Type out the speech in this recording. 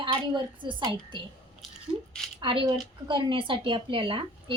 आरीवर्कचं साहित्य आहे. आरीवर्क करण्यासाठी आपल्याला.